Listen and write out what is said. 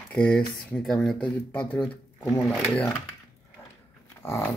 Que es mi camioneta Jeep Patriot, cómo la voy a